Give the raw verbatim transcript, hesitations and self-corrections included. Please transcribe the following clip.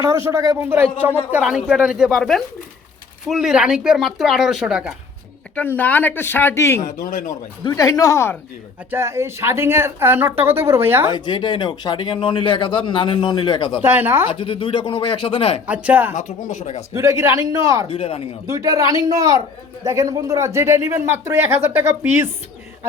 আঠারোশো টাকায় বন্ধুরা এই চমৎকার রানিং পেয়ারটা নিতে পারবেন, fully running pair মাত্র আঠারোশো টাকা। একটা নান, একটা শার্টিং। হ্যাঁ, দুটোটাই নর ভাই। দুইটাই নর। জি ভাই। আচ্ছা, এই শার্টিং এর আহ, নটটা কত পড়বে ভাইয়া? ভাই যেটাই নেক, শার্টিং এর নর নিলে এক হাজার, নানের নর নিলে এক হাজার। তাই না? আর যদি দুইটা কোনো ভাই একসাথে নেয়, আচ্ছা, মাত্র পনেরোশো টাকা আজকে। দুইটা কি রানিং নর? দুইটা রানিং নর। দুইটা রানিং নর। দেখেন বন্ধুরা, যেটা নেবেন মাত্র এক হাজার টাকা পিস।